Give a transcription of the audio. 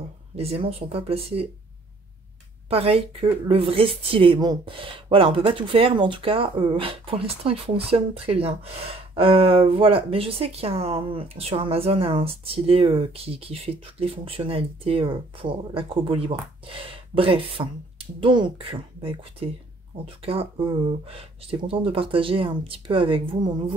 Les aimants sont pas placés pareil que le vrai stylet. Bon, voilà, on peut pas tout faire, mais en tout cas, pour l'instant, il fonctionne très bien. Voilà, mais je sais qu'il y a sur Amazon un stylet qui fait toutes les fonctionnalités pour la Kobo Libra. Bref, donc, bah écoutez, en tout cas, j'étais contente de partager un petit peu avec vous mon nouveau